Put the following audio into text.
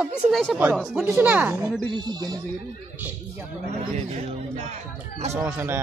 পিছনে এসে পড়ো গুড্ডু শোনা। সমস্যা নাই।